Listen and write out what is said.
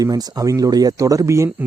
அவங்களுடைய தொடர்பு எண்.